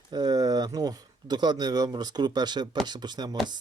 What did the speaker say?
Ну, докладно я вам розкажу. Перше почнемо з